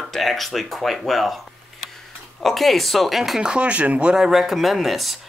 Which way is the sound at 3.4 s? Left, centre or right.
Right.